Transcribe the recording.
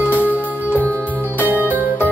(no speech)